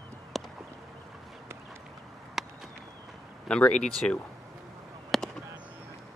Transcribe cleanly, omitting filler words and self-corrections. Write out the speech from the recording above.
Number 82.